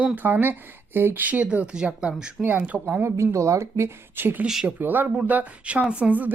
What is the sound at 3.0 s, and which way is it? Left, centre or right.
Speech, right.